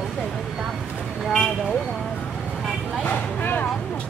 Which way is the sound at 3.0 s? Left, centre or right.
Left.